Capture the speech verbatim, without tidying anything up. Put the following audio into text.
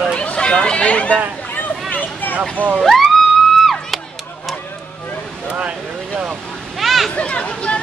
Start leaning back. Now forward. All right, here we go.